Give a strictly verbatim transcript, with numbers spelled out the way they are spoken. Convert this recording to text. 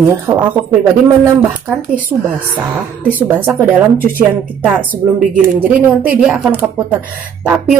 Kalau aku pribadi menambahkan tisu basah, tisu basah ke dalam cucian kita sebelum digiling. Jadi nanti dia akan keputar. Tapi